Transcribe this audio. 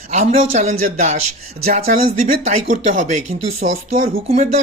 আমরাও চ্যালেঞ্জের দাস, যা চ্যালেঞ্জ দিবে তাই করতে হবে, কিন্তু সস তো আর হুকুমের দাস।